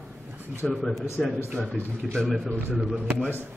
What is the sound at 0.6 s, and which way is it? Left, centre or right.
Speech, centre.